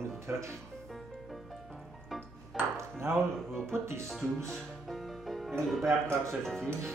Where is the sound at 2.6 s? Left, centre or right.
Right.